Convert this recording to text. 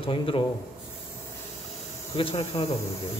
더 힘들어. 그게 차라리 편하다고 이게.